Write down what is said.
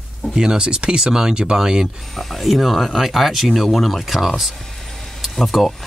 You know, so it's peace of mind you're buying. You know, I actually know one of my cars. I've got.